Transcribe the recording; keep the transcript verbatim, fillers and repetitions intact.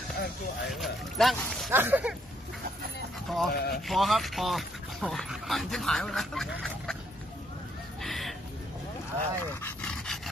นั่งนั่ง พอพอครับพอพอหันที่หายหมดแล้ว